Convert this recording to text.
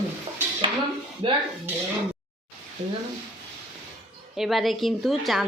এবারে কিন্তু চাঁদ।